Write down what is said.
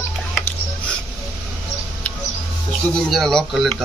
इसको भी मैं जरा लॉक कर लेता हूँ।